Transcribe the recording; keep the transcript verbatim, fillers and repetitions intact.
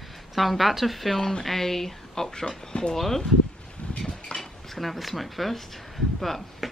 So I'm about to film a op shop haul. I'm just gonna have a smoke first, but.